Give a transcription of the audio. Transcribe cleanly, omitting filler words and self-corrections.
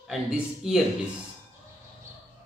And this earpiece.